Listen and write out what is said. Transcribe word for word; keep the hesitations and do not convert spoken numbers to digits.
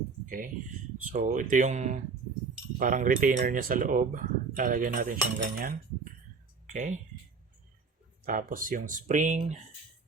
Okay. So, ito yung parang retainer niya sa loob. Lalagyan natin siyang ganyan. Okay. Tapos yung spring.